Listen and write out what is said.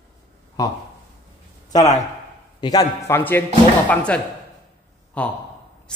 好，再来，你看房间多么方正，好。